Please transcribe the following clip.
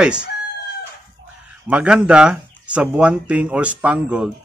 Guys, maganda sa buwanting or spangled.